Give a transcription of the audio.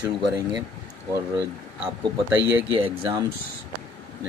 शुरू करेंगे। और आपको पता ही है कि एग्ज़ाम्स।